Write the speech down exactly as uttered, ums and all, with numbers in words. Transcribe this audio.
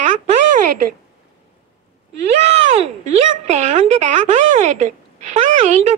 A bird. Yay! You found a bird. Find.